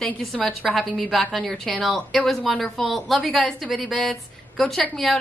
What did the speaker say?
Thank you so much for having me back on your channel. It was wonderful. Love you guys to bitty bits. Go check me out.